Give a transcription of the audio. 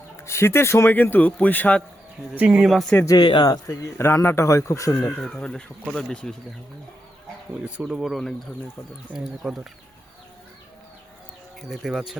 শীতের সময় কিন্তু পুঁই শাক চিংড়ি মাছের যে রান্নাটা হয় খুব সুন্দর। তাহলে সব কদর বেশি বেশি দেখা যায়, ওই ছোট বড় অনেক ধরনের কদর। এই যে কদর দেখতে পাচ্ছেন।